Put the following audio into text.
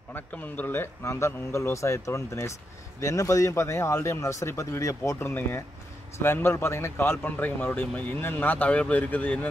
வணக்கம் நண்பர்களே, நான் தான் உங்கள் விவசாயத்துடன் தினேஷ். இது என்ன பதிவுன்னு பார்த்தீங்கன்னா, ஆல்ரெடி நர்சரி பற்றி வீடியோ போட்டிருந்தேங்க. சில நண்பர்கள் பார்த்தீங்கன்னா கால் பண்ணுறீங்க மறுபடியும், என்னென்ன அவைலபிள் இருக்குது, என்ன.